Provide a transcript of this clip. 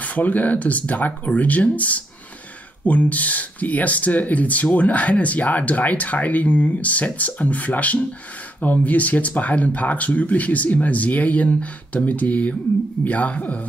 Folger des Dark Origins und die erste Edition eines ja dreiteiligen Sets an Flaschen. Wie es jetzt bei Highland Park so üblich ist, immer Serien, damit die ja,